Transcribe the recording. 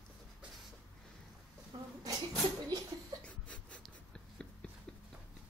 No, tak se podívej.